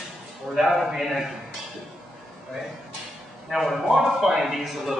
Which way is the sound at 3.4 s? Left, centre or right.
Centre.